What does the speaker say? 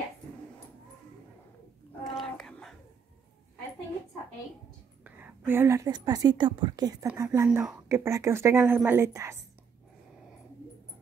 De la cama. I think it's a 8. Voy a hablar despacito porque están hablando que para que os traigan las maletas.